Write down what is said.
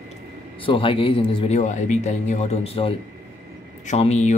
So hi guys, in this video I'll be telling you how to install Xiaomi